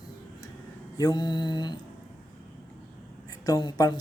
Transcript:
Yung itong Palm.